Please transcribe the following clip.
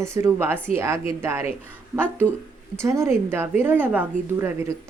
ಹೆಸರುವಾಸಿಯಾಗಿದ್ದಾರೆ ಮತ್ತು ಜನರಿಂದ ವಿರಳವಾಗಿ ದೂರವಿರುತ್ತಾರೆ.